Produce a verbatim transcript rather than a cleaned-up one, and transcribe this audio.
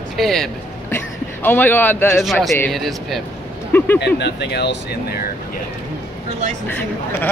Pib. Oh my god, that is my Just trust me, fave. it is Pib. And nothing else in there yet. For licensing.